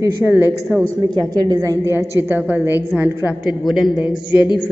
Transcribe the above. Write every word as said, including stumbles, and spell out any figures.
Artificial legs था, उसमें क्या क्या डिज़ाइन दिया, चीता का legs, hand crafted wooden legs, jelly.